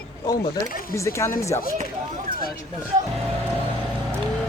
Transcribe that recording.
Olmadı. Biz de kendimiz yaptık.